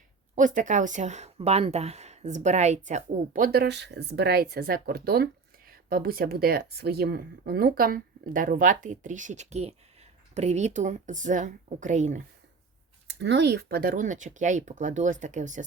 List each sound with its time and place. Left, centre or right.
0.3 s speech: right
13.1 s speech: right